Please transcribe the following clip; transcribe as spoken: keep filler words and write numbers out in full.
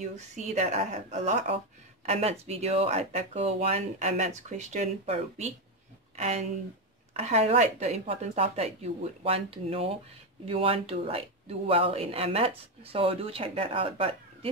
You'll see that I have a lot of Add Maths video. I tackle one Add Maths question per week, and I highlight the important stuff that you would want to know if you want to like do well in Add Maths. So do check that out. But this